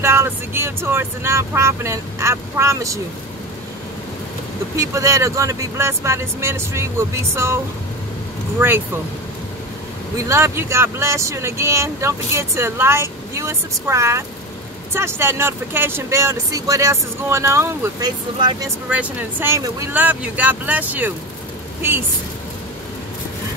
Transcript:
To give towards the nonprofit, and I promise you, the people that are going to be blessed by this ministry will be so grateful. We love you. God bless you. And again, don't forget to like, view, and subscribe. Touch that notification bell to see what else is going on with Faces of Life Inspiration Entertainment. We love you. God bless you. Peace.